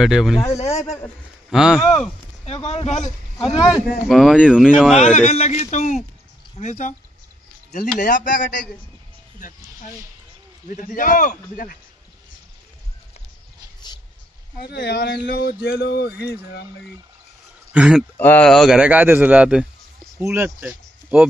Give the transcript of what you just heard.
बैठे अपनी। हाँ। एक और उठा ले। अरे बाबा जी धुनी जमाए बैठे। लगी तू हमेशा। जल्दी ले आ पैकेट एक। अरे यार इन लोग जे लोग ही जरान लगी। और घरे का थे रात कूलर। वो।